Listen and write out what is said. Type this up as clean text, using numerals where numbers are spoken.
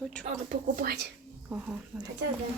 Надо покупать. Ага, надо. Хотя да.